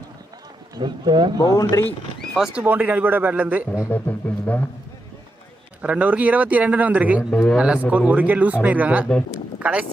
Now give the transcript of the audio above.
Boundary, first boundary நடிப்போட பேட்லேருந்து. 2 ஓவருக்கு 22 வந்திருக்கு. நல்ல ஸ்கோர். ஒரு விக்கெட் லூஸ் பண்ணியிருக்காங்க. கடைசி.